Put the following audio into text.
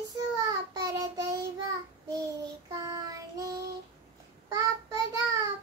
ಪರದೈವ ನೀನೆ ಕಾಣೆ ಪಾಪದ.